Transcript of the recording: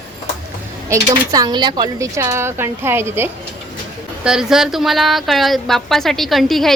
एकदम चांगल्या क्वालिटीच्या कंठ्या आहेत तिथे. तर जर तुम्हाला बाप्पासाठी कंठी घ्यायची.